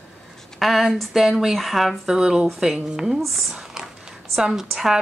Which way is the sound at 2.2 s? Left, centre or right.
Centre.